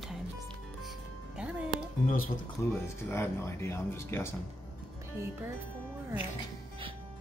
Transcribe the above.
Times. Got it. Who knows what the clue is? Because I have no idea. I'm just guessing. Paper 4.